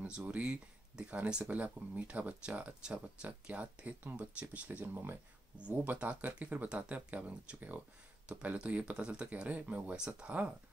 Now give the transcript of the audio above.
कमजोरी दिखाने से पहले आपको मीठा बच्चा, अच्छा बच्चा, क्या थे तुम बच्चे पिछले जन्मों में, वो बता करके फिर बताते हैं आप क्या बन चुके हो। तो पहले तो ये पता चलता कि अरे मैं वैसा था।